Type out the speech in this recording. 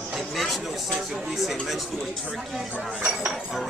It makes no sense if we say, let's do a turkey drive.